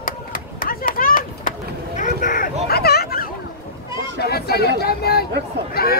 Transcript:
خش يا كمل. اكسر.